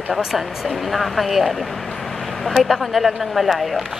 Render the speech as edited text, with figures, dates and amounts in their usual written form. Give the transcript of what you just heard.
Ako sana sa inyo, nakakahiya lang. Pakita ko na lang ng malayo.